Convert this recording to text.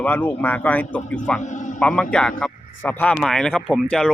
ว่าลูกมาก็ให้ตกอยู่ฝั่งปั๊มบางจากครับ สภาพหมายนะครับ ผมจะ